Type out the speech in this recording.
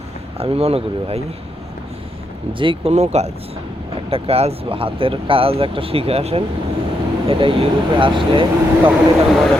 আমি মনে করি ভাই, যে কোনো কাজ, একটা কাজ, হাতের কাজ একটা শিখে আসেন, এটা ইউরোপে আসলে তখন এটার মজা।